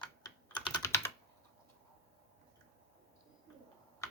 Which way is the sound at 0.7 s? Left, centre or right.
Centre.